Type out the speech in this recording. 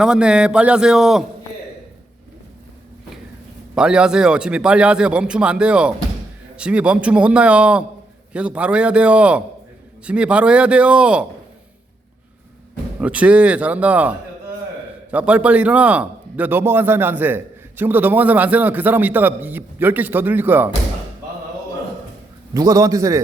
남았네. 빨리 하세요. 빨리 하세요. 지미 빨리 하세요. 멈추면 안 돼요. 지미 멈추면 혼나요. 계속 바로 해야 돼요. 지미 바로 해야 돼요. 그렇지. 잘한다. 자, 빨리빨리 일어나. 너 넘어간 사람이 안 세. 지금부터 넘어간 사람이 안 세면 그 사람은 이따가 10개씩 더 늘릴 거야. 누가 너한테 세래?